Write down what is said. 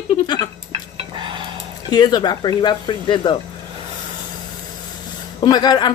He is a rapper. He raps pretty good though. Oh my god, I'm